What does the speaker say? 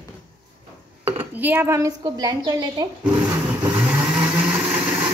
ये अब हम इसको ब्लेंड कर लेते हैं।